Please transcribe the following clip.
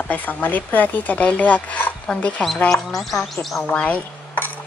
ไป2เมล็ดเพื่อที่จะได้เลือกต้นที่แข็งแรงนะคะ เก็บเอาไว้